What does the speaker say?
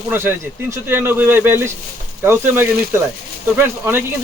Sari 393/42 Gausia market নিচতলায়। তো friends, অনেকে কিন্তু